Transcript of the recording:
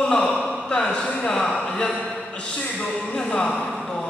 နောက် သန့်ရှင်းရာအရပ်အရှေ့သို့ မျက်နှာပြုသော